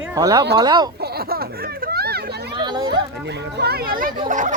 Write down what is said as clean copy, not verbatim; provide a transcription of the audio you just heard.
พอแล้วพอแล้ว มาเลยนะ ไอ้นี่มันก็